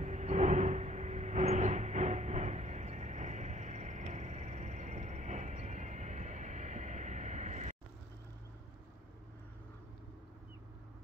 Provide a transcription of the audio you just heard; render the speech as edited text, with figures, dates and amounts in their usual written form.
(no speech)